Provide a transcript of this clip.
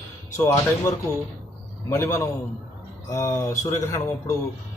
So ఆ time వరకు మళ్ళీ మనం సూర్యగ్రహణం అప్పుడు.